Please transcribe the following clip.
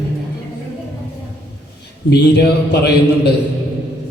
മീര പറയുന്നുണ്ട്.